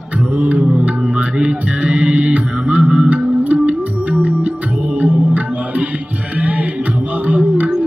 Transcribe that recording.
ॐ मरीचये नमः। ॐ मरीचये नमः।